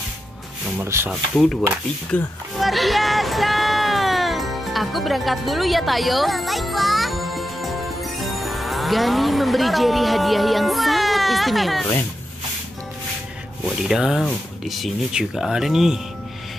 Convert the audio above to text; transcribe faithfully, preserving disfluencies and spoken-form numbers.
Nomor satu dua tiga. Luar biasa. Aku berangkat dulu ya, Tayo. Baiklah. Gani memberi Jerry hadiah yang sangat istimewa. Keren. Wadidaw, di sini juga ada nih.